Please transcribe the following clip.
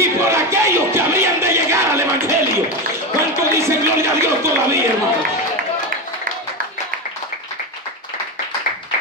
Y por aquellos que habrían de llegar al Evangelio. ¿Cuántos dicen gloria a Dios todavía, hermano?